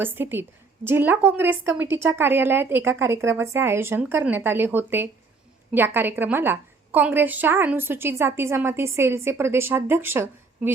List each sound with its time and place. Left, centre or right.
0.0 s a woman's voice: centre